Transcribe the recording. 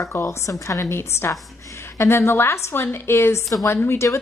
Some kind of neat stuff. And then the last one is the one we did with